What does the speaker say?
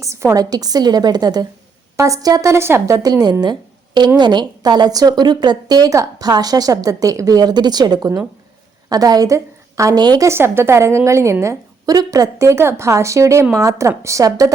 ഫൊണറ്റിക്സിൽ ഇടപെടുന്നത്? പശ്ചാത്തല ശബ്ദത്തിൽ നിന്ന് എങ്ങനെ തലച്ചോർ ഒരു പ്രത്യേക ഭാഷാ ശബ്ദത്തെ വേർതിരിച്ചെടുക്കുന്നു? അതായത് അനേക ശബ്ദ തരംഗങ്ങളിൽ നിന്ന് ഒരു പ്രത്യേക ഭാഷയുടെ മാത്രം ശബ്ദ